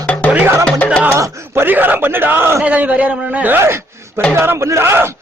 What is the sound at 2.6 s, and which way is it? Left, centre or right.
Speech, right.